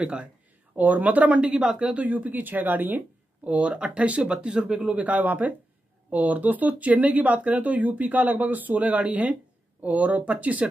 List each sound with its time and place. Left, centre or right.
0.0 s speech: right
0.7 s speech: right
2.0 s speech: right
3.4 s speech: right